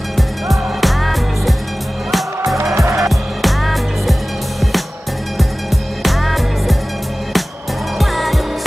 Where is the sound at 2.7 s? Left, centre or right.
Right.